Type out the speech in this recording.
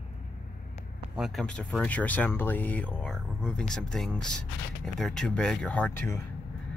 When it comes to furniture assembly or removing some things if they're too big or hard to